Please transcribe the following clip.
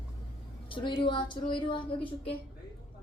주루 이리 와, 주루 이리 와. 여기 줄게.